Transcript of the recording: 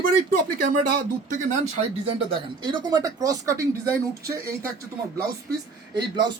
এবারে একটু আপনি ক্যামেরাটা দূর থেকে নেন, শাড়ির ডিজাইনটা দেখেন। এরকম একটা cross cutting design উঠছে। এই থাকছে তোমার ব্লাউজ পিস। এই ব্লাউজ।